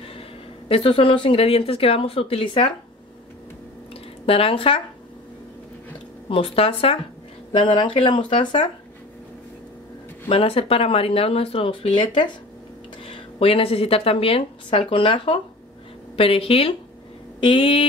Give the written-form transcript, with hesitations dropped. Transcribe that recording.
Estos son los ingredientes que vamos a utilizar. Naranja, mostaza. La naranja y la mostaza van a ser para marinar nuestros filetes. Voy a necesitar también sal con ajo, perejil y